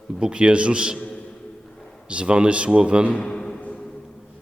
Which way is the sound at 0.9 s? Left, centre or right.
Left.